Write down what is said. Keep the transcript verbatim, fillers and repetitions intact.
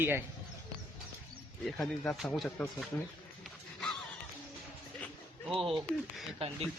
आहे. एखादी जात सांगू शकता सर तुम्ही? हो हो एखादी.